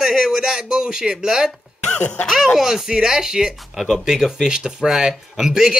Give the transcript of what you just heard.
Of here with that bullshit, blood. I don't want to see that shit. I got bigger fish to fry and bigger